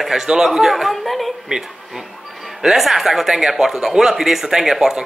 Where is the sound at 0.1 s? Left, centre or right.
Centre.